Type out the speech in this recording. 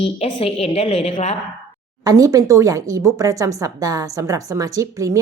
ESN ได้เลยนะครับ อันนี้เป็นตัวอย่างอีบุ๊กประจำสัปดาห์สำหรับสมาชิกพรีเมียม